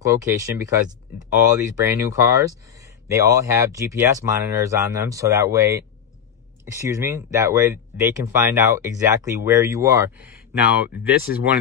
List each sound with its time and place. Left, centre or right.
0.0 s speech: centre